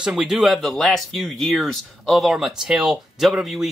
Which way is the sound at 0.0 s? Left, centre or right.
Centre.